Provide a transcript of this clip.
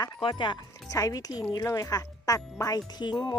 ก็จะใช้วิธีนี้เลยค่ะ ตัดใบทิ้งหมด